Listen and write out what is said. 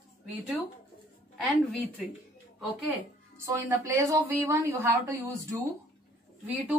V2 and V3. Okay. So in the place of V1 you have to use do. V2